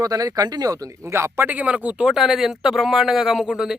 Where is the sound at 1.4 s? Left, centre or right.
Right.